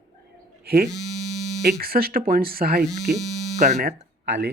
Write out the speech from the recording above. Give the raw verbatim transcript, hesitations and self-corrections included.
हे एकसष्ट पॉईंट सहा इतके करण्यात आले.